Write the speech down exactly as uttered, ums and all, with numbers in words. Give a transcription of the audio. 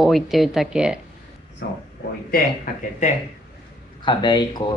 置いてるだけ。そう、置いて、かけて、壁いっこ。